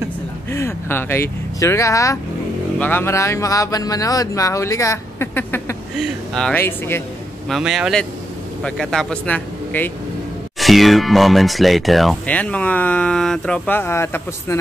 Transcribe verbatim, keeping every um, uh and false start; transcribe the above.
Okay, sure ka ha? Baka maraming makapan manood, mahuli ka. Okay, sige. Mamaya ulit pagkatapos na, okay? Few moments later. Ayan mga tropa, uh, tapos na.